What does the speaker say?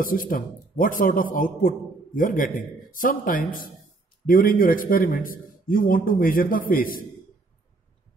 System, what sort of output you are getting. Sometimes during your experiments you want to measure the phase.